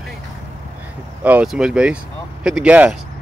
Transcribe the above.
Oh, it's too much bass? Hit the gas.